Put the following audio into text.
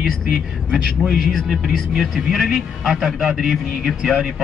Если в вечной жизни при смерти верили, а тогда древние египтяне.